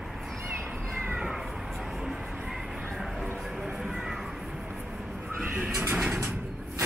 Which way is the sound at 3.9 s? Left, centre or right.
Centre.